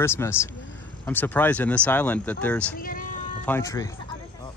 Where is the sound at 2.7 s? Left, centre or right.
Left.